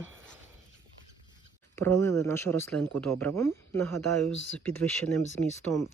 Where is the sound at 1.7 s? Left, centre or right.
Centre.